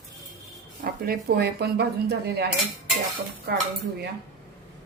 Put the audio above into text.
आपले पोहे पण भाजून झालेले आहेत, ते आपण काढून घेऊया.